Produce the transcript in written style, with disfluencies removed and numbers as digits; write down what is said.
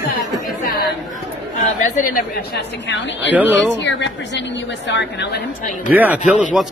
Is a resident of Shasta County, and Hello. He is here representing USARK, and I'll let him tell you. Yeah, tell us what's